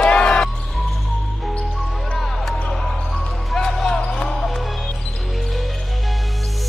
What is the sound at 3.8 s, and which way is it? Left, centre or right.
Basketball bounce, centre.